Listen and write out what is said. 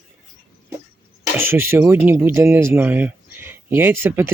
Що сьогодні буде, не знаю. Яйця.